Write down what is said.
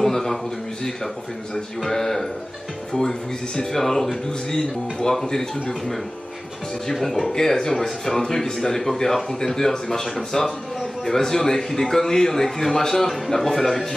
On avait un cours de musique, la prof elle nous a dit ouais, faut vous essayer de faire un genre de 12 lignes, vous vous racontez des trucs de vous-même. On s'est dit bon bah ok, vas-y, on va essayer de faire un truc, et c'était à l'époque des Rap Contenders et machins comme ça. Et vas-y, on a écrit des conneries, on a écrit des machins. La prof elle avait kiffé.